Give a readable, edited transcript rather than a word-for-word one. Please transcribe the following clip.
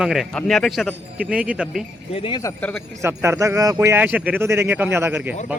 मांग रहे अपनी अपेक्षा तब कितने की तब भी? दे देंगे 70 तक. 70 तक कोई आया शेतकरी तो दे देंगे कम ज़्यादा करके.